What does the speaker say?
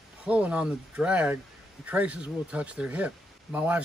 Pulling on the drag, the traces will touch their hip. My wife's